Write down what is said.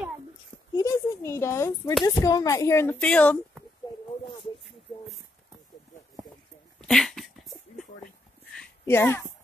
He doesn't need us. We're just going right here in the field. Yeah.